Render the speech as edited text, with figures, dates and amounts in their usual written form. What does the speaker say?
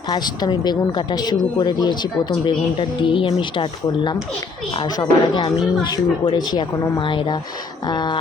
First আমি বেগুন কাটা শুরু করে দিয়েছি। প্রথম বেগুনটা দিয়েই আমি স্টার্ট করলাম। আর সবার আগে আমি শুরু করেছি, এখনও মায়েরা।